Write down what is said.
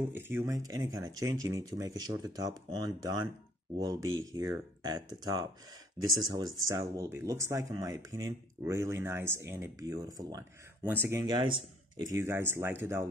If you make any kind of change, you need to make sure the top on done will be here at the top. This is how the style will be looks like, in my opinion. Really nice and a beautiful one. Once again, guys, if you guys like to download